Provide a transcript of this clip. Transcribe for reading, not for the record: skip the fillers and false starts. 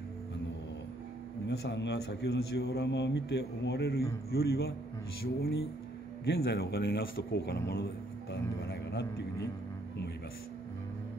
皆さんが先ほどのジオラマを見て思われるよりは非常に現在のお金に直すと高価なものだったんではないかなっていうふうに思います。